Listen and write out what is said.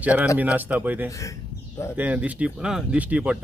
पिक्चरान been आसता पळय तें दिश्टी ना दिश्टी पडटा.